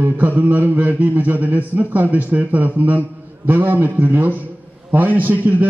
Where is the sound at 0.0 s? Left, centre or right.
Right.